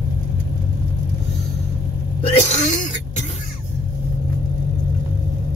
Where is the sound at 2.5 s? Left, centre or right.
Left.